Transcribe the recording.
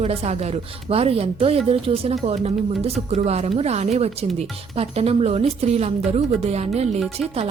చూడసాగారు. వారు ఎంతో ఎదురు చూసిన పౌర్ణమి ముందు శుక్రవారము రానే వచ్చింది. పట్టణంలోని స్త్రీలందరూ ఉదయాన్నే లేచి తల